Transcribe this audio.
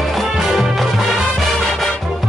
(no speech)